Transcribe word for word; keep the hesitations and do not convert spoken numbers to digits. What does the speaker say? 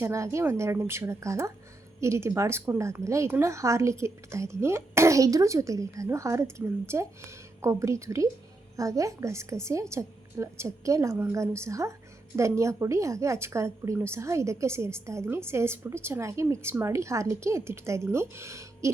ಚೆನ್ನಾಗಿ ಒಂದೆರಡು ನಿಮಿಷಗಳ ಕಾಲ ಈ ರೀತಿ ಬಾಡಿಸ್ಕೊಂಡಾದಮೇಲೆ ಇದನ್ನು ಹಾರಲಿಕ್ಕೆ ಇಡ್ತಾಯಿದ್ದೀನಿ. ಇದ್ರ ಜೊತೆಲಿ ನಾನು ಹಾರೋದಕ್ಕಿಂತ ಮುಂಚೆ ಕೊಬ್ಬರಿ ತುರಿ, ಹಾಗೆ ಗಸಗಸೆ, ಚಕ್ ಚಕ್ಕೆ, ಲವಂಗನೂ ಸಹ, ಧನಿಯಾ ಪುಡಿ ಹಾಗೆ ಅಚ್ಕಾರದ ಪುಡಿನೂ ಸಹ ಇದಕ್ಕೆ ಸೇರಿಸ್ತಾ ಇದ್ದೀನಿ. ಸೇರಿಸ್ಬಿಟ್ಟು ಚೆನ್ನಾಗಿ ಮಿಕ್ಸ್ ಮಾಡಿ ಹಾರಲಿಕ್ಕೆ ಎತ್ತಿಡ್ತಾ ಇದ್ದೀನಿ. ಈ.